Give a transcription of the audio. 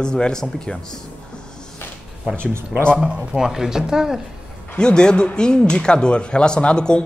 Do L são pequenos. Partimos para o próximo? Vamos acreditar. E o dedo indicador, relacionado com